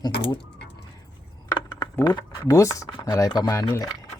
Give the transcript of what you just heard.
Boost Boost Boost อะไรประมาณนี้แหละ